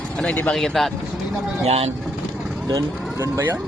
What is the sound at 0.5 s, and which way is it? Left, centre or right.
Speech, centre.